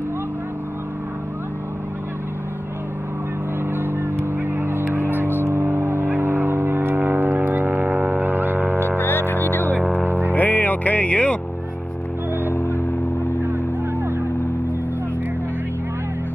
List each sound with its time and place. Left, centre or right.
4.6 s vehicle: right
8.7 s a sound: left
10.0 s music: right
10.3 s music: left